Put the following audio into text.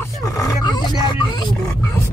Mi consigliare il culo.